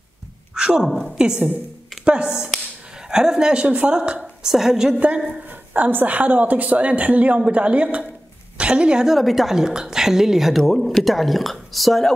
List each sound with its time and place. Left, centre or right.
0.6 s a woman's voice: centre
4.2 s a woman's voice: centre
5.0 s a woman's voice: right
9.0 s a woman's voice: centre